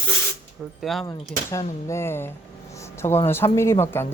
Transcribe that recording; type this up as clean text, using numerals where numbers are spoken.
그럴 때 하면 괜찮은데 저거는 3mm 밖에 안.